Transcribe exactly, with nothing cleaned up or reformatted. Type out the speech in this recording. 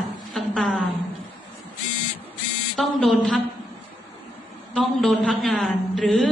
ต่างๆ ต้องโดนพัก ต้องโดนพักงานหรือ